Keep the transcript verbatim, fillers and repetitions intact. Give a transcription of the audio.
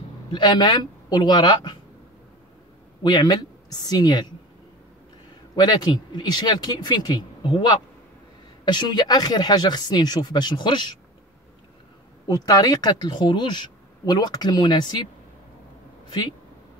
الامام والوراء ويعمل ال signal. ولكن الاشكال فين كاين؟ هو اشنو هي آخر حاجة خصني نشوف باش نخرج، وطريقه الخروج والوقت المناسب في.